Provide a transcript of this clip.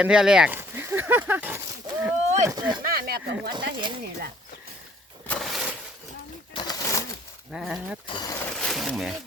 นเทื่อแรก โอ้ยเกิดมาแม่ก็หัวตาเห็นนี่ล่ะ นะ แหม่